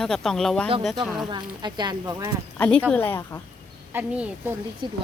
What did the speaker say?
ก็ต้องระวังเด้อ ต้อง ค่ะ ระวังอาจารย์บอกว่า อันนี้คืออะไรอะคะ อันนี้ต้นลิขิดว